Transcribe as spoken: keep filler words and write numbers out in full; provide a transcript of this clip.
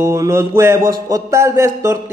Unos huevos o tal vez tortillas.